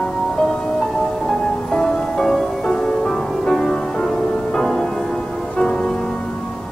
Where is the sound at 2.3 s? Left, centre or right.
Centre.